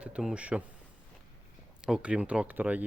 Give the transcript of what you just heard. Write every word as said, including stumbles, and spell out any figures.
Тому що, окрім трактора, є.